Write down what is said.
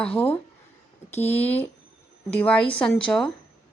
हो की दिवाळी संच.